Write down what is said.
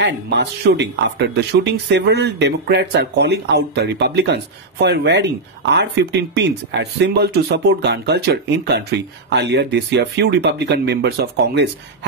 And mass shooting. After the shooting, several Democrats are calling out the Republicans for wearing AR-15 pins as symbol to support gun culture in country. Earlier this year, few Republican members of Congress